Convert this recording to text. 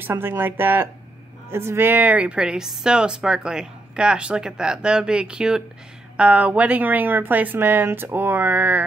Something like that. It's very pretty. So sparkly. Gosh, look at that. That would be a cute wedding ring replacement or